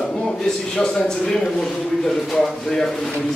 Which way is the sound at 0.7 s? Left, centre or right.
Left.